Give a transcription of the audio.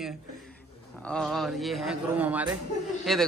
और ये हैं ग्रूम हमारे, ये देखो।